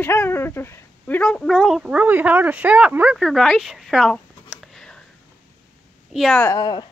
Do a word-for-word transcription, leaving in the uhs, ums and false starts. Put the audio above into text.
We don't know really how to set up merchandise, so yeah, uh,